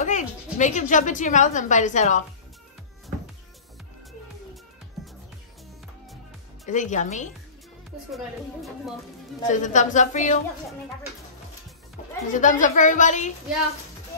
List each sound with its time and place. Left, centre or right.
0.0 s speech: left
6.6 s a woman's voice: left
9.5 s a woman's voice: left
12.3 s a woman's voice: left